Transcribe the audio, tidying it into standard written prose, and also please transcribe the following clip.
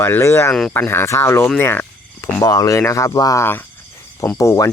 เรื่องปัญหาข้าวล้มเนี่ย ผมบอกเลยนะครับว่า ผมปลูกวัน